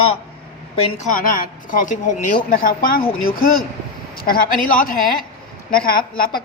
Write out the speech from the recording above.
เป็นขนาดขอบ 16 นิ้วนะครับ กว้าง 6 นิ้วครึ่ง นะครับ อันนี้ล้อแท้นะครับรับประ